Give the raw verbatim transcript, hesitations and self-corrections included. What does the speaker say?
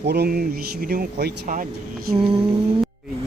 보름 이십 일이면 거의 차, 이제 이십 일 정도. 음.